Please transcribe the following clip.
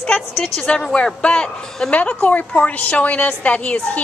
Got stitches everywhere, but the medical report is showing us that he is